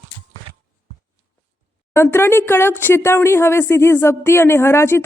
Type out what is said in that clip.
તંત્રની કડક ચેતવણી, હવે સીધી જપ્તી અને હરાજી.